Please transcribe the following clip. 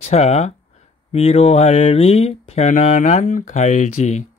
차, 위로할 위, 편안한 갈지.